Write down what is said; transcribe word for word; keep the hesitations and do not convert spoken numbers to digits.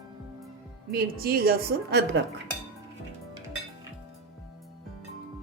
मिरची, लसूण, अद्रक.